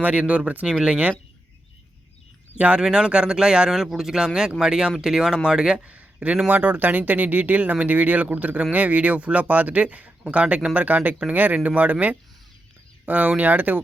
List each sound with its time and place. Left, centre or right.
0.0 s speech: right
2.6 s speech: right
2.8 s speech: centre
5.8 s a sound: right
6.5 s speech: right